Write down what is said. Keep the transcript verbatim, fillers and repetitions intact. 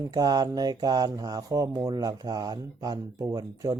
การในการหาข้อมูลหลักฐานปั่นป่วนจน